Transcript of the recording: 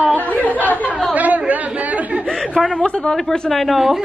Carna, most athletic person I know.